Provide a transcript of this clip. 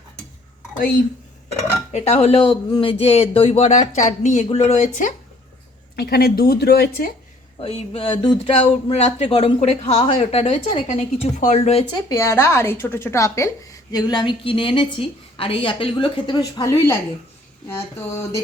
ওই এটা হলো যে দই বড়ার চাটনি, এগুলো রয়েছে। এখানে দুধ রয়েছে, ওই দুধটাও রাত্রে গরম করে খাওয়া হয়, ওটা রয়েছে। আর এখানে কিছু ফল রয়েছে, পেয়ারা আর এই ছোটো ছোটো আপেল, যেগুলো আমি কিনে এনেছি। আর এই আপেলগুলো খেতে বেশ ভালোই লাগে। তো।